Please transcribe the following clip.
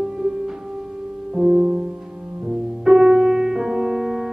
(no speech)